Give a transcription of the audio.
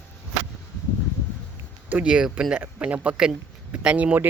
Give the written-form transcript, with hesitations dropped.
Tu dia penampakan petani moden.